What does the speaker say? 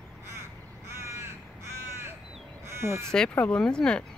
Well, it's their problem, isn't it?